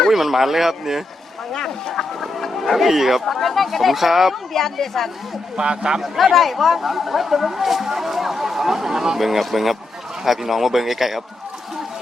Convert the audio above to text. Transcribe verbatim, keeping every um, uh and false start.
อุ้ยมันหมานเลยครับเนี่ย นี่ครับ ขอบคุณครับ เบียนเดซัน ปลาสาม แล้วได้บ่ เบิ่งครับเบิ่งครับพาพี่น้องมาเบิ่งใกล้ๆครับ